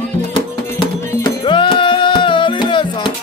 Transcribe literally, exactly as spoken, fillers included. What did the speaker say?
Lesa.